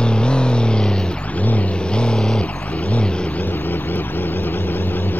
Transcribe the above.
(no speech)